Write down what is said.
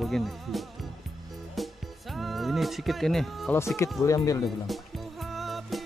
Begini. Oh, ini sikit ini. Kalau sikit boleh ambil, dia bilang.